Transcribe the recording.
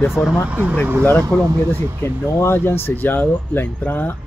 De forma irregular a Colombia, es decir, que no hayan sellado la entrada.